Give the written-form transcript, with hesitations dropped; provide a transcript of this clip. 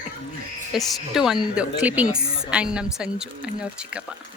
ಎಷ್ಟು ಒಂದು clippings. And ನಮ್ಮ ಸಂಜು ಆ್ಯಂಡ್ ಅವ್ರ ಚಿಕ್ಕಪ್ಪ.